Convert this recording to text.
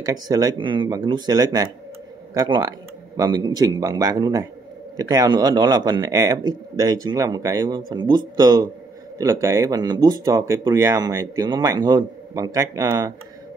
Cách select bằng cái nút select này các loại, và mình cũng chỉnh bằng ba cái nút này. Tiếp theo nữa đó là phần EFX, đây chính là một cái phần booster, tức là cái phần boost cho cái preamp này tiếng nó mạnh hơn bằng cách.